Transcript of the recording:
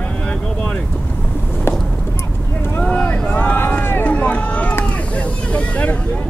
Nobody. 7.